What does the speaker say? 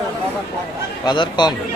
বাজার কম।